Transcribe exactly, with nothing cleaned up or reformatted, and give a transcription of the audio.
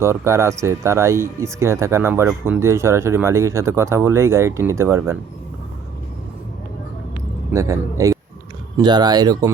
দরকার আছে, তারাই স্ক্রিনে থাকা নাম্বারে ফোন দিয়ে সরাসরি মালিকের সাথে কথা বলেই গাড়িটি নিতে পারবেন। দেখেন, এই যারা এরকম।